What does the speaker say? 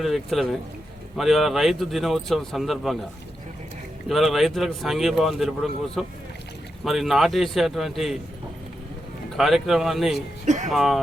వ్యక్తులమే. మరి ఇవాళ రైతు దినోత్సవం సందర్భంగా ఇవాళ రైతులకు సంఘీభావం తెలపడం కోసం మరి నాటేసేటువంటి కార్యక్రమాన్ని మా